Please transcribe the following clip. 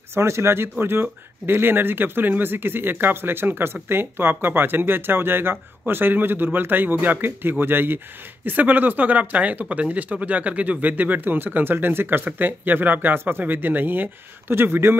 स्वर्ण शिलाजीत और जो daily energy capsule, इनमें से किसी एक का आप सिलेक्शन कर सकते हैं तो आपका पाचन भी अच्छा हो जाएगा और शरीर में जो दुर्बलता है वो भी आपके ठीक हो जाएगी। इससे पहले दोस्तों अगर आप चाहें तो पतंजलि स्टोर पर जाकर के जो वैद्य बैठते हैं उनसे कंसल्टेंसी कर सकते हैं, या फिर आपके आसपास में वैद्य नहीं है तो जो वीडियो में